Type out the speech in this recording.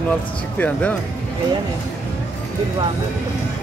Altı çıktı yani, değil mi? Yani bir zahmet.